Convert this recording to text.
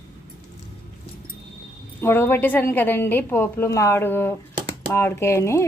ఉడకబెట్టేసాను కదండి పోపులు మామిడికాయని.